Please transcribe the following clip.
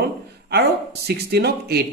আৰু 16ক 8।